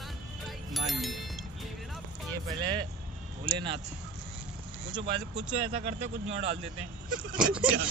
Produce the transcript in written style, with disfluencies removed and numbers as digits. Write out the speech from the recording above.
मान लिया। ये पहले भोलेनाथ कुछ ऐसा करते, कुछ न्यों डाल देते हैं।